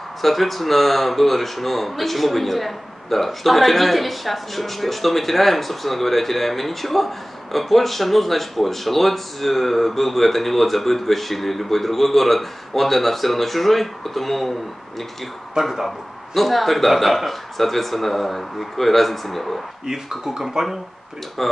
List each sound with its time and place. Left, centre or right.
0.2 s speech: centre
15.6 s speech: centre
16.3 s speech: centre
19.9 s speech: centre
21.4 s speech: centre